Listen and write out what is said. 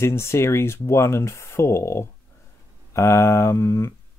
In series 1 and 4.